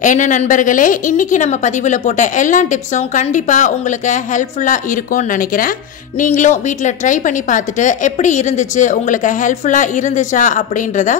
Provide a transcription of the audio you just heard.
என்ன நண்பர்களே, இன்னைக்கு நம்ம பதிவில் போட்ட எல்லா டிப்ஸும் கண்டிப்பாக உங்களுக்கு ஹெல்ப்ஃபுல்லாக இருக்கும்னு நினைக்கிறேன். நீங்களும் வீட்டில் ட்ரை பண்ணி பார்த்துட்டு எப்படி இருந்துச்சு, உங்களுக்கு ஹெல்ப்ஃபுல்லாக இருந்துச்சா அப்படின்றத